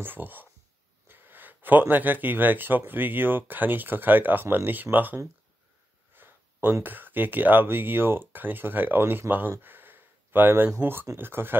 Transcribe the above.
Einfach. Fortnite Lucky Workshop Video kann ich zurzeit auch mal nicht machen. Und GTA Video kann ich zurzeit auch nicht machen, weil mein Husten ist zurzeit.